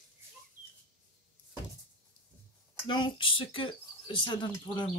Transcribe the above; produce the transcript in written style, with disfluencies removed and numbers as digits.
Donc, ce que ça donne pour le moment.